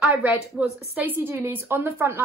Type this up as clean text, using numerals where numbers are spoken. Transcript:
I read was Stacey Dooley's On the Front.